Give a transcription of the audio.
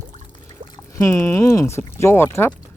สุดยอดครับ